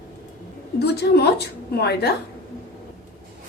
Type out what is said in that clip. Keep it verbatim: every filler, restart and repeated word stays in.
দু চামচ ময়দা।